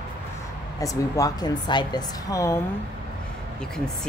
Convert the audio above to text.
As we walk inside this home, you can see